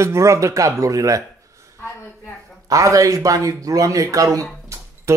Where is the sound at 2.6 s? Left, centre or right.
Right.